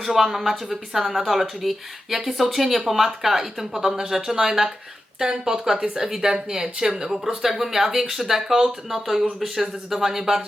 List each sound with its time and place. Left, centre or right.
0.0 s speech: centre
5.7 s speech: right
6.0 s speech: centre